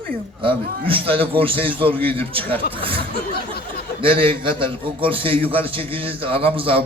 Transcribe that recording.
Tabii üç tane korseyi zor giydirip çıkarttık. Nereye kadar? O korseyi yukarı çekeceğiz de anamız.